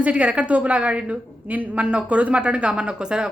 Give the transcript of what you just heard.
శెట్టి గారు ఎక్కడ తోపులాగా ఆడిండు? నేను మొన్న ఒక్కరోజు మాట్లాడు, మొన్న ఒక్కసారి.